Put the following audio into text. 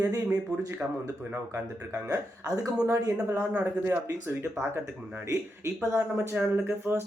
எதையுமே புரிஞ்சுக்காம வந்து போய் உட்கார்ந்துட்டு இருக்காங்க. அதுக்கு முன்னாடி என்னவெல்லாம் நடக்குது அப்படின்னு சொல்லிட்டு பார்க்கறதுக்கு முன்னாடி இப்பதான் நம்ம சேனலுக்கு ஃபர்ஸ்ட்